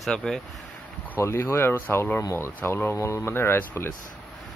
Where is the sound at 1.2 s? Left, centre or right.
Left.